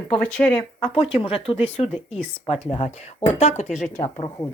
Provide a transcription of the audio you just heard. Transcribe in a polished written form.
Повечеряв, а потім уже туди-сюди і спать лягать. Отак от і життя проходить.